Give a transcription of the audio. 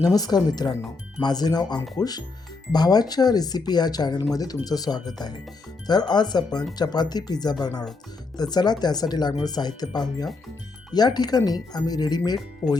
नमस्कार मित्रांनो, माझे नाव अंकुश. भावाच्या रेसिपी या चॅनलमध्ये तुमचं स्वागत आहे. तर आज आपण चपाती पिझ्झा बनवणार आहोत. तर चला, त्यासाठी लागणारं साहित्य पाहूया. या ठिकाणी आम्ही रेडीमेड पोळी.